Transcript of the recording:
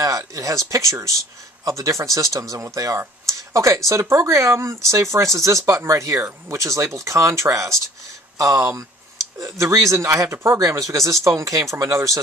It has pictures of the different systems and what they are. Okay, so to program, say for instance, this button right here, which is labeled contrast. The reason I have to program is because this phone came from another system.